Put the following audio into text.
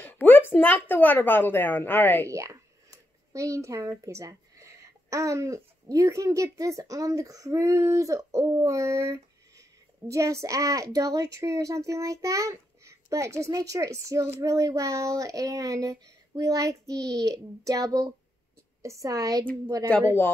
Whoops, knocked the water bottle down. All right. Yeah. Leaning Tower of Pisa. You can get this on the cruise or just at Dollar Tree or something like that. But just make sure it seals really well. And we like the double side, whatever.